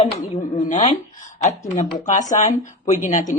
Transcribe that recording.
Ng iyong unan at kinabukasan, pwede natin.